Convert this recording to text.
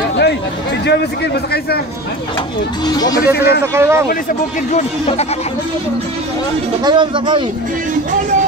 Hey, video mo sige, masakay sa. Sige, sige, sakay lang. Wala sa bukid gud. Sakay lang, sakay.